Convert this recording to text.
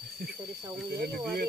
Itu di saung ieu.